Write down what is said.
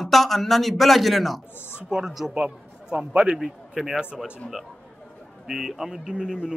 14 bɛɛ lajɛlen na. Sport jɔba fanba de bɛ kɛnɛya sabatili la. Bi an bɛ dumuni minnu.